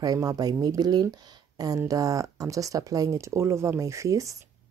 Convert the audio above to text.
Primer by Maybelline, and I'm just applying it all over my face.